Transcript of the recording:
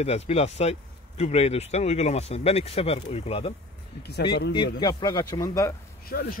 Ederiz. Bilhassa gübreyi de üstten uygulamasını. Ben iki sefer uyguladım. İki sefer uyguladım. İlk yaprak açımında Şöyle.